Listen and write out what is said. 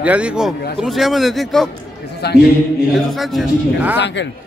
Ya dijo, ¿cómo se llama en el TikTok? Jesús Ángel. Jesús Sánchez. Jesús Ángel.